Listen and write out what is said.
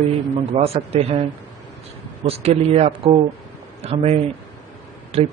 मंगवा सकते हैं। उसके लिए आपको हमें।